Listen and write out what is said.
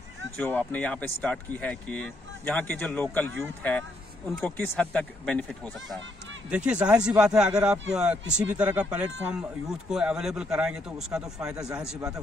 जो आपने यहाँ पे स्टार्ट की है कि यहाँ के जो लोकल यूथ है उनको किस हद तक बेनिफिट हो सकता है? देखिए, जाहिर सी बात है, अगर आप किसी भी तरह का प्लेटफॉर्म यूथ को अवेलेबल कराएंगे तो उसका तो फ़ायदा जाहिर सी बात है।